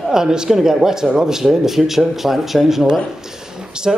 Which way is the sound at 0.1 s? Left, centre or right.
Centre.